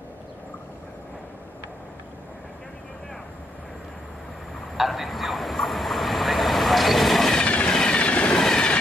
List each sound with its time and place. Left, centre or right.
4.7 s vehicle: centre
7.4 s vehicle: left
7.7 s train: left